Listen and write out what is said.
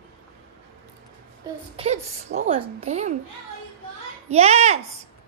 This kid's slow as damn. Yes!